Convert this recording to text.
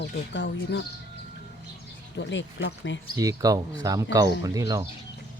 ตัวเก่าอยู่เนาะ ตัวเลขล็อกไหม 49 39 คนที่เรา